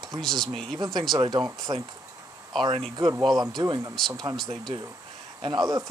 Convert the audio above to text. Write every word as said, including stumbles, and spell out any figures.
Pleases me. Even things that I don't think are any good while I'm doing them, sometimes they do. And other